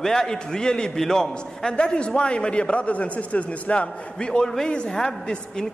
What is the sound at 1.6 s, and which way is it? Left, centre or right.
A man's voice, left.